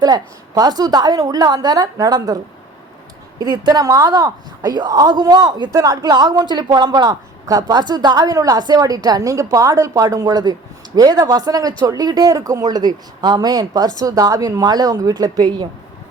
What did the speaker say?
பரிசுத்த ஆவியின் உள்ளே வந்தானே நடந்துரும். இது இத்தனை மாதம் ஐயோ ஆகுமோ, இத்தனை நாட்கள் ஆகுமோன்னு சொல்லி புலம்பலாம். பரிசுத்த ஆவியின் உள்ள அசைவாடிட்டா நீங்கள் பாடல் பாடும் பொழுது, வேத வசனங்களை சொல்லிக்கிட்டே இருக்கும் பொழுது, ஆமேன், பரிசுத்த ஆவியின் மழை உங்கள் வீட்டில் பெய்யும்.